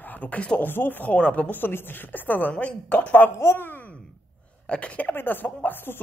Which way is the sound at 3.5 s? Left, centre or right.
Left.